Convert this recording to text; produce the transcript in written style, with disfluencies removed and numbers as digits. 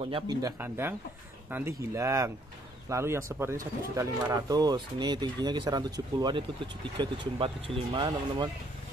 Pokoknya pindah kandang nanti hilang. Lalu yang seperti ini 1.500.000. Ini tingginya kisaran 70-an, itu 73, 74, 75 teman-teman.